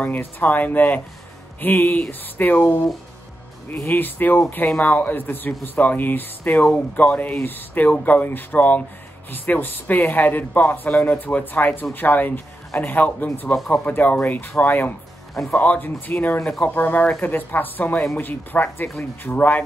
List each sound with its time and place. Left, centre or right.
0.4 s speech: left
15.3 s speech: centre
15.6 s speech: left